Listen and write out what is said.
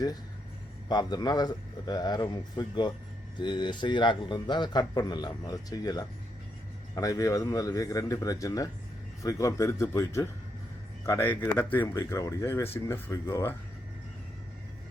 பார்த்தோம்னா அதை யாரும் ஃப்ரிகோ செய்கிறாக்கள் இருந்தால் அதை கட் பண்ணலாம், அதை செய்யலாம். ஆனால் இவை வந்து முதல்ல இவைக்கு ரெண்டு பிரச்சனை, ஃப்ரிகோ பெருத்து போயிட்டு கடைக்கு இடத்தையும் பிடிக்கிறபடியாக இவை சின்ன ஃப்ரிகோவாக.